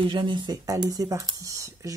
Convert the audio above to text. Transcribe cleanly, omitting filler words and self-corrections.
Jamais fait. Allez, c'est parti.